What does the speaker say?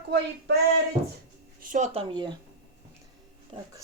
І перець. Все там є. Так.